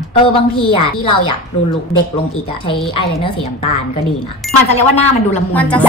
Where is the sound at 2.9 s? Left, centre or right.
Centre.